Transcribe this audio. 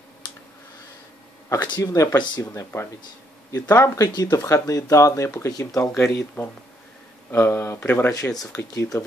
Активная, пассивная память. И там какие-то входные данные по каким-то алгоритмам превращаются в какие-то.